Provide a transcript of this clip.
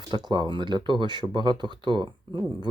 Автоклавами для того, щоб багато хто, ну,